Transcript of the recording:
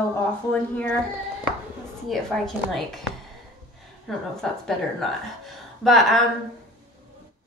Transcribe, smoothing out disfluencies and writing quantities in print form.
Awful in here. Let's see if I can, like, I don't know if that's better or not. But.